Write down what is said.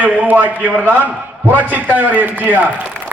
உருவாக்கியவர் தான் புரட்சி தலைவர் எம்ஜிஆர்.